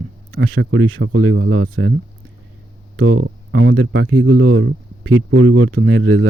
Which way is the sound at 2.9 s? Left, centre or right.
Right.